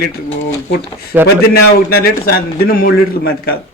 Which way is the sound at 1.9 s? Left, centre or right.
Left.